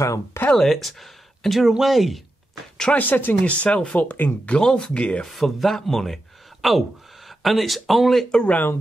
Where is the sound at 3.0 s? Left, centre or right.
Left.